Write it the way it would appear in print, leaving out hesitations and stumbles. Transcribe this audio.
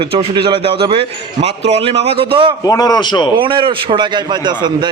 64 জেলায় দেওয়া যাবে মাত্র অনলি মামা কত? 1500। 1500 টাকায় পাইতেছেন।